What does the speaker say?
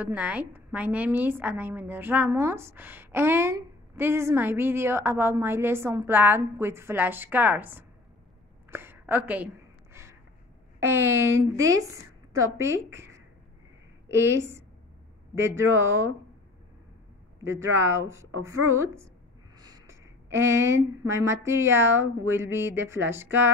Good night. My name is Anahí Mendez Ramos, and this is my video about my lesson plan with flashcards. Okay, and this topic is the draws of fruits, and my material will be the flashcards.